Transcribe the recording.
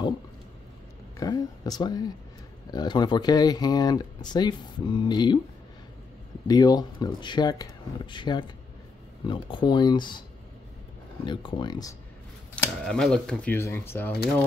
Oh, okay, this way. 24K, hand, safe, new. Deal, no check, no check, no coins, no coins. That might look confusing, so you know.